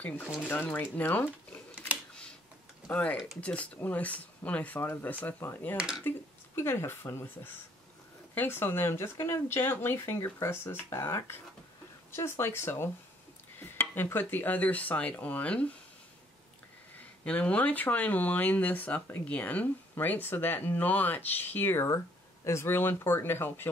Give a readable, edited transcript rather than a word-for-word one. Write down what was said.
Cream cone done right now. I just, when I thought of this, I thought, yeah, we gotta have fun with this. Okay, so then I'm just gonna gently finger press this back, just like so, and put the other side on. And I want to try and line this up again, right? So that notch here is real important to help you.